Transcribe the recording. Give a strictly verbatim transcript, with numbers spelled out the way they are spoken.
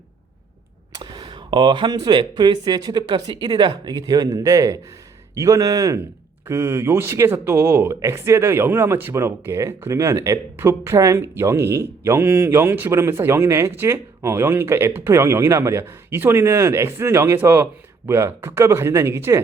어, 함수 에프엑스의 최대값이 일이다 이게 되어 있는데 이거는 그 요 식에서 또 x에다가 영을 한번 집어넣어 볼게. 그러면 f prime 영이 영, 영 집어넣으면서 영이네. 그치? 어, 영이니까 f prime 영이 영이란 말이야. 이 소리는 x는 영에서 뭐야, 극값을 가진다는 얘기지?